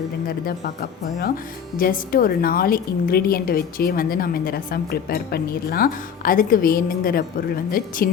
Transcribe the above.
பார்க்க போகிறோம். ஜஸ்ட் ஒரு 4 இன்க்ரீடியண்ட் வச்சே வந்து நம்ம இந்த ரசம் ப்ரிப்பேர் பண்ணிடலாம். அதுக்கு வேணுங்கிற பொருள் வந்து சின்ன